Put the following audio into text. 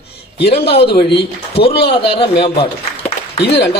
இரண்டாவது வழி பொருளாதார மேம்பாடு. இது ரெண்டாவது.